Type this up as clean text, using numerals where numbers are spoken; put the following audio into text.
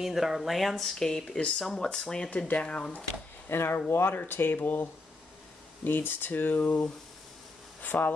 Mean that our landscape is somewhat slanted down and our water table needs to follow.